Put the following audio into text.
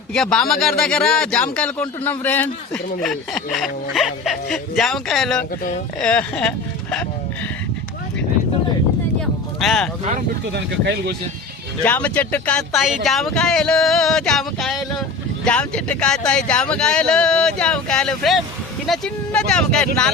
ఇక బామ్మగారి దగ్గర జామకాయలు కొంటున్నాం ఫ్రెండ్స్. జామకాయలు. జామ చెట్టు కాస్తాయి జామకాయలు, జామకాయలు, జామ చెట్టు కాస్తాయి జామకాయలు, జామకాయలు ఫ్రెండ్స్. చిన్న చిన్న జామకాయలు.